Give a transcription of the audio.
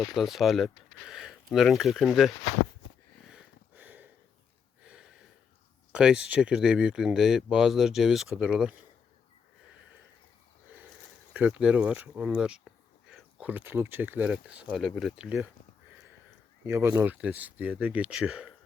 Satılan salep. Bunların kökünde kayısı çekirdeği büyüklüğünde, bazıları ceviz kadar olan kökleri var. Onlar kurutulup çekilerek salep üretiliyor. Yaban orkidesi diye de geçiyor.